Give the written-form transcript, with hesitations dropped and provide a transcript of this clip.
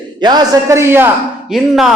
யா ஜக்கரியா இன்னா.